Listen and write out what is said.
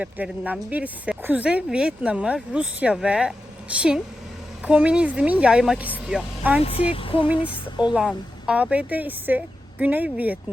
Sebeplerinden birisi Kuzey Vietnam'ı Rusya ve Çin komünizmi yaymak istiyor. Anti komünist olan ABD ise Güney Vietnam.